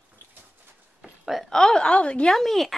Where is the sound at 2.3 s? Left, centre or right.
Centre.